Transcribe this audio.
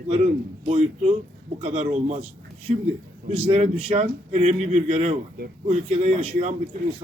Boyutu bu kadar olmaz. Şimdi bizlere düşen önemli bir görev var. Bu ülkede yaşayan bütün insanlar.